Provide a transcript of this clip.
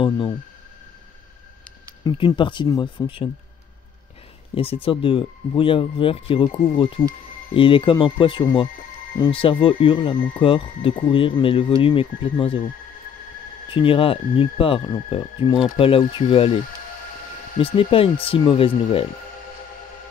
Oh non. Qu'une partie de moi fonctionne. Il y a cette sorte de brouillard vert qui recouvre tout, et il est comme un poids sur moi. Mon cerveau hurle à mon corps de courir, mais le volume est complètement à zéro. Tu n'iras nulle part, Lomper, du moins pas là où tu veux aller. Mais ce n'est pas une si mauvaise nouvelle.